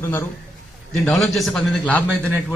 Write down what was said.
దీన్ని డెవలప్ చేసే 10 మందికి లాభం అవుతున్నటువంటి.